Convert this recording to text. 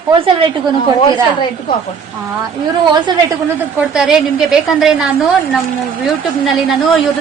Wholesale ರೇಟ್ಗೂ ಕೊಡ್ತೀರಾ? ರೇಟ್ಗೂ ಹಾಕೊಡ್ತೀವಿ. ಇವರು wholesale ರೇಟ್ಗೂ ಕೊಡ್ತಾರೆ. ನಿಮ್ಗೆ ಬೇಕಂದ್ರೆ ನಾನು ನಮ್ಮ ಯೂಟ್ಯೂಬ್ ನಲ್ಲಿ ನಾನು ಇವ್ರದ್ದು.